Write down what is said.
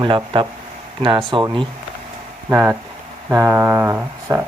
Laptop na Sony na sa.